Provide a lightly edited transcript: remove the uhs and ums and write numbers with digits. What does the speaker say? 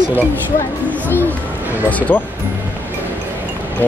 C'est là. Choisis. Bah, c'est toi.